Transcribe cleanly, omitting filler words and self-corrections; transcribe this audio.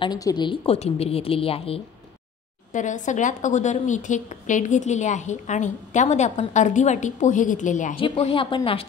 आणि चिरलेली कोथिंबीर घेतलेली आहे. तर सगळ्यात अगोदर मी इथे एक प्लेट घेतलेली आहे आणि त्यामध्ये आपण अर्धी वाटी पोहे घेतलेले आहे. जे पोहे आपण नाश्ता